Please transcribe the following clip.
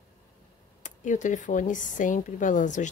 E o telefone sempre balança. Hoje.